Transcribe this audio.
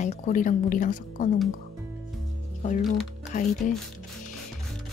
알코올이랑 물이랑 섞어놓은 거, 이걸로 가위를.